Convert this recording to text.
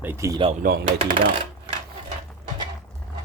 ได้ที่แล้วพี่น้องได้ที่แล้ว